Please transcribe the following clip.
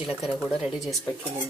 జీలకర్ర కూడా రెడీ చేసి పెట్టుకున్నాను.